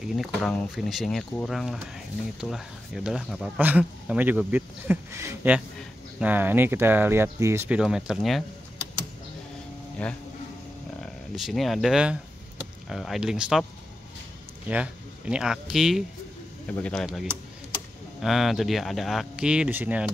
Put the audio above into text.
Ini kurang finishingnya kurang lah, ini itulah, ya udahlah nggak apa-apa, namanya juga Beat ya. Nah, ini kita lihat di speedometernya ya. Nah, di sini ada idling stop ya. Ini aki, coba kita lihat lagi. Nah, itu dia ada aki, di sini.